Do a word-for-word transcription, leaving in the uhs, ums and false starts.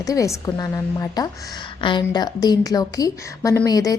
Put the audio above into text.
వేసుకున్నాను అనమాట. అండ్ దీంట్లోకి మనం ఏదైతే